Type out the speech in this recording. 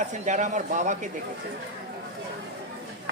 আছেন যারা আমার বাবাকে দেখেছেন।